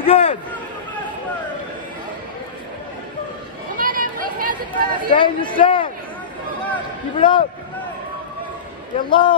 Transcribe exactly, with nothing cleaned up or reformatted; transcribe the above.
Good. Come on, Emily, hands in front of you. Stay in your stance. Keep it up. Get low.